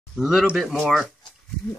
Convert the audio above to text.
A little bit more.